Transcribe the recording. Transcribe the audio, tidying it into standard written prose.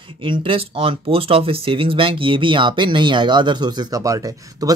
Interest on post office savings bank, ये भी यहाँ पे नहीं आएगा, अदर सोर्सेज का पार्ट है। तो बस।